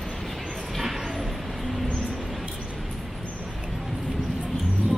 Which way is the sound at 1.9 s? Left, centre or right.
Left.